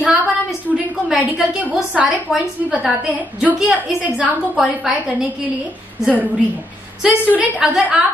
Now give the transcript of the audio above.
यहाँ पर हम स्टूडेंट को मेडिकल के वो सारे पॉइंट्स भी बताते हैं जो कि इस एग्जाम को क्वालिफाई करने के लिए जरूरी है। सो स्टूडेंट, अगर आप